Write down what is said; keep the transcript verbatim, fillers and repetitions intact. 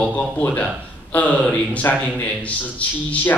公布的二零三零年十七项。